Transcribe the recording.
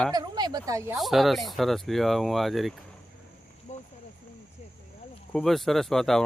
આપણે રૂમે બતાવીએ, આવો. સરસ સરસ. લ્યો, હું આ જરીક બહુ સરસ રૂમ છે. ખૂબ જ સરસ વાતાવરણ.